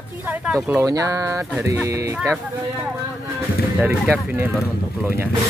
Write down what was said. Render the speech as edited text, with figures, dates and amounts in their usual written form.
Untuk low-nya dari cave ini lur untuk low-nya.